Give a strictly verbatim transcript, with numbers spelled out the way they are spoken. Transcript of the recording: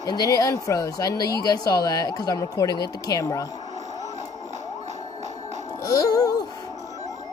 And then it unfroze. I know you guys saw that because I'm recording with the camera. Ooh.